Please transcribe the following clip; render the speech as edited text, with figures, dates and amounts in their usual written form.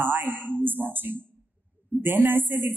Guy who was watching. Then I said, if